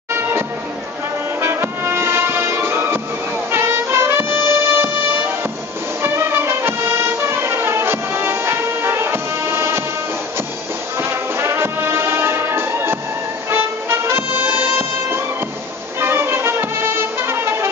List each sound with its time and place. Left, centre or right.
0.1 s music: right
6.0 s music: right
11.0 s music: right